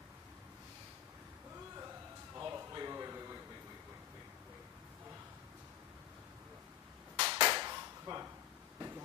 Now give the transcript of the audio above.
Hold on, wait, wait, wait, wait, wait, wait, wait, wait, wait, wait. Come on.